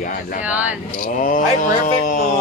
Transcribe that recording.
Yan, laban. Oh. Ay, perfect no.